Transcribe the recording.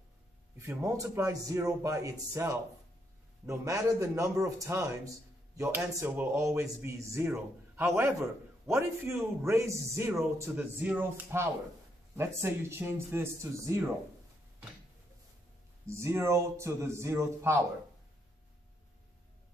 If you multiply 0 by itself, no matter the number of times, your answer will always be 0. However, what if you raise 0 to the zeroth power? Let's say you change this to 0. 0 to the zeroth power.